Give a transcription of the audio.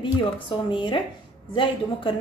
Biyihii waa kasoo miiray, zaa-id uma karin.